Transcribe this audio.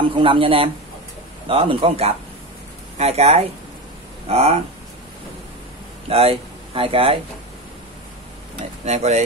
505 nha anh em. Đó, mình có một cặp hai cái. Đó. Đây, hai cái. Anh em coi đi.